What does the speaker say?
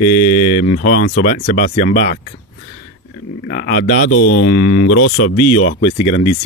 Johann Sebastian Bach. Ha dato un grosso avvio a questi grandissimi.